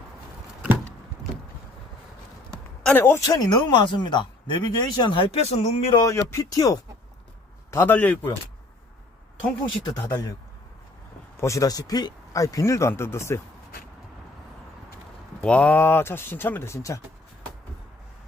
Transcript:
안에 옵션이 너무 많습니다. 내비게이션, 하이패스, 룸미러, PTO 다 달려 있고요. 통풍 시트 다 달려 있고, 보시다시피 아예 비닐도 안 뜯었어요. 와, 차 신차입니다, 신차.